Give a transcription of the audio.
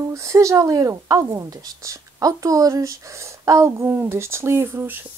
Se já leram algum destes autores, algum destes livros.